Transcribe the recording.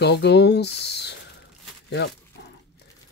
Goggles. Yep.